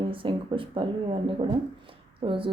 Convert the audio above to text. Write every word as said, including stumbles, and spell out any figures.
శంకు పుష్పాలు ఇవన్నీ కూడా రోజు.